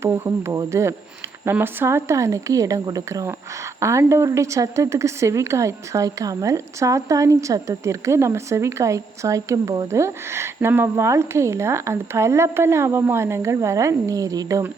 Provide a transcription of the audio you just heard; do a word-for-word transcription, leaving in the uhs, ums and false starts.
போகும்போது நம்ம சாத்தானுக்கு இடம் கொடுக்குறோம். ஆண்டவருடைய சத்தத்துக்கு செவி காய் சாய்க்காமல் சாத்தானின் சத்தத்திற்கு நம்ம செவி காய் சாய்க்கும் போது நம்ம வாழ்க்கையில் அந்த பல பல அவமானங்கள் வர நேரிடும்.